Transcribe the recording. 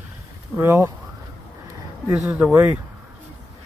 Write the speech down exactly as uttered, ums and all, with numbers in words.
Well, this is the way.